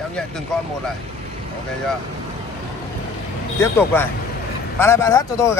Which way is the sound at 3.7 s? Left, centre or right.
Centre.